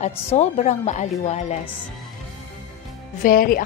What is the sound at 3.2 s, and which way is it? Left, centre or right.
Speech, left.